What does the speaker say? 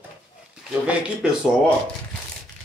Eu venho aqui, pessoal, ó.